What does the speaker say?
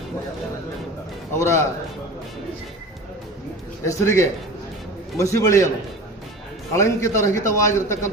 ಅವರ ಹೆಸರಿಗೆ ಮಸಿ ಬಳಿಯಲು ಕಳಂಕಿತ ರಹಿತವಾಗಿರ್ತಕ್ಕಂಥ.